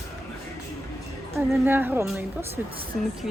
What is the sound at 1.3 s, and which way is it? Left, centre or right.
A woman's voice, centre.